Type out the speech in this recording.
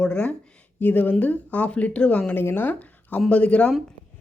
போடுறேன். இதை வந்து 1/2 லிட்ரு வாங்கினீங்கன்னா 50 கிராம்.